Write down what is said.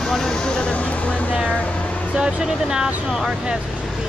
Want to include other people in there. So I've shown you the National Archives, which would be